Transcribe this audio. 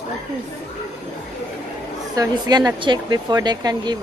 So he's gonna check before they can give.